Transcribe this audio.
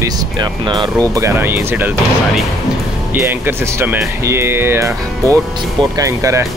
इस अपना रोप वगैरह यहीं से डलती है सारी। ये एंकर सिस्टम है, ये पोर्ट का एंकर है।